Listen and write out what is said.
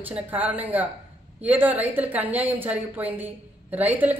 వచ్చిన కారణంగా ఏదో రైతులకు అన్యాయం జరిగిపోయింది, రైతులకు.